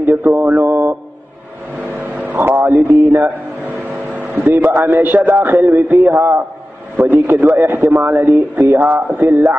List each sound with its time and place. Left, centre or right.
0.0 s mantra: right
1.8 s vehicle: right
2.9 s a sound: right
4.6 s a man's voice: right
8.7 s mantra: right